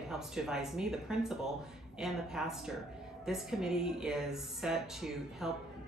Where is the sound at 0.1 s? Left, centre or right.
Centre.